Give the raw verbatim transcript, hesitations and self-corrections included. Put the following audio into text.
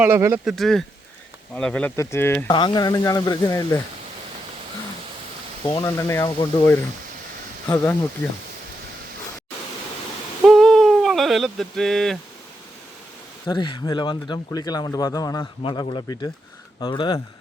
மழை வெளுத்துட்டு, மழை வெளுத்துட்டு. நாங்கள் நினைஞ்சாலும் பிரச்சனை இல்லை, போன நினையாமல் கொண்டு போயிடும், அதுதான் முக்கியம். ஊ, மழை வெளுத்துட்டு. சரி, மேலே வந்துட்டோம். குளிக்கலாம்னு பார்த்தோம். ஆனால் மழை குழப்பிட்டு அதோட.